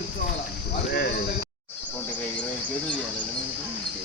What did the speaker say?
25, 20 కేసులు చేయాలి.